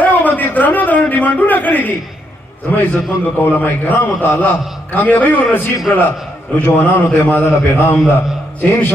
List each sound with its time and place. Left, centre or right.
0.0 s a sound: left
2.7 s a man's voice: left
7.3 s a man's voice: left